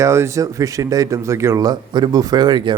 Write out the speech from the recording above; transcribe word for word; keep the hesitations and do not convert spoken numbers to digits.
അത്യാവശ്യം ഫിഷിന്റെ ഐറ്റംസ് ഒക്കെയുള്ള ഒരു ബുഫേ കഴിക്കാൻ.